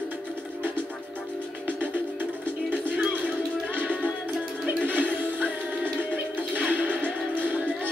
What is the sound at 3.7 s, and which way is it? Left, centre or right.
Music, right.